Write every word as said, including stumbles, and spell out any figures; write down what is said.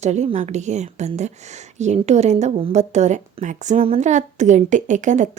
ಅಷ್ಟರಲ್ಲಿ ಮಾಗಡಿಗೆ ಬಂದೆ. ಎಂಟೂವರೆಯಿಂದ ಒಂಬತ್ತುವರೆ, ಮ್ಯಾಕ್ಸಿಮಮ್ ಅಂದರೆ ಹತ್ತು ಗಂಟೆ. ಯಾಕಂದರೆ ಹತ್ತು.